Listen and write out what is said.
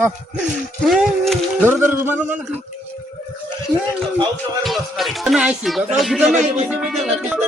ধরো ধরো, রুমাল রুমাল। না আইছি বাবা, দোকানে।